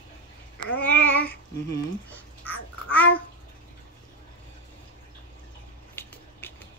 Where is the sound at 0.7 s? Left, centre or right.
Centre.